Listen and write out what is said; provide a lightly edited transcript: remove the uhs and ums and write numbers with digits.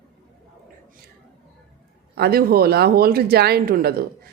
అది హోల్, ఆ హోల్కి జాయింట్ ఉండదు.